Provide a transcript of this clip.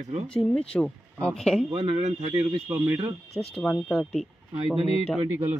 Jimmy Choo, okay. ₹130 per meter. Just 130. ಇದರಲ್ಲಿ 20 colours.